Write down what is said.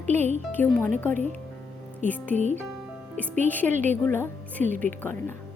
থাকলেই কেউ মনে করে স্ত্রীর স্পেশাল ডেগুলো সেলিব্রেট করে না।